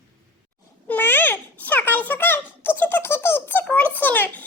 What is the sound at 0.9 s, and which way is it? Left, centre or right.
Babbling, left.